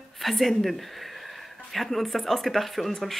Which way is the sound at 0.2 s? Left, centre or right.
Centre.